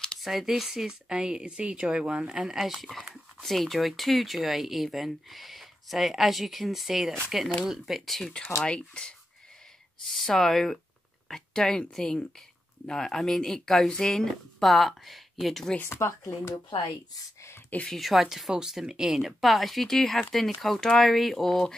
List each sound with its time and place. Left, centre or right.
0.2 s speech: centre
1.0 s a woman's voice: right
2.5 s speech: centre
8.6 s speech: left
10.1 s speech: centre
15.8 s speech: left
17.9 s speech: centre
19.4 s speech: centre
21.5 s speech: centre